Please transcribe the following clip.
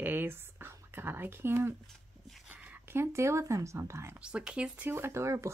Ace. Oh my god, I can't deal with him sometimes. Like, he's too adorable.